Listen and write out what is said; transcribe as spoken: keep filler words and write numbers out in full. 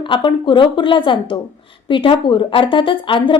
आपण कुरवपूरला जाणतो. पिठापूर अर्थातच आंध्र.